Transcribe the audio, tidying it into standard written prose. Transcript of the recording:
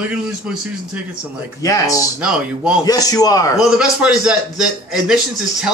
I gonna lose my season tickets? I'm like, yes. No, you won't. Yes, you are. Well, the best part is that admissions is telling.